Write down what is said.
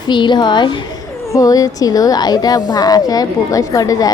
Feel হয়েছিল, এটা ভাষায় প্রকাশ করা যায়।